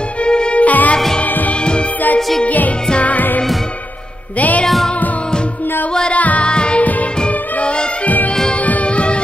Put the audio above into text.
Having such a gay time, they don't know what I go through.